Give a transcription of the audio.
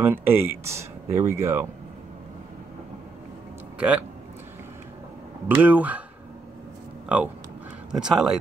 8. There we go. Okay. Blue. Oh, let's highlight.